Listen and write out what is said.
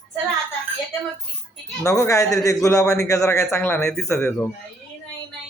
चला आता येते मग मी, ठीक आहे? नको काहीतरी ते गुलाब आणि गजरा काय चांगला नाही दिसत आहे तो. नाही नाही नाही.